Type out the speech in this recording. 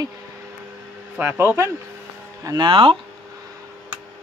Flap open, and now.